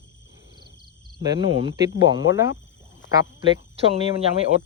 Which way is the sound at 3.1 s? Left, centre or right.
Centre.